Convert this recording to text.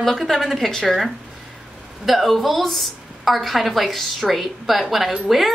Look at them in the picture. The ovals are kind of like straight, but when I wear